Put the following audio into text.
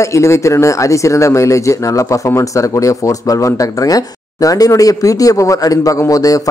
இழுவை திறன், அதிசிறந்த மைலேஜ், நல்ல பர்ஃபார்மன்ஸ் தரக்கூடிய ஃபோர்ஸ் பல்வான் டிராக்டருங்க. இந்த வண்டியினுடைய பிடிஏ பவர் அப்படின்னு பார்க்கும்போது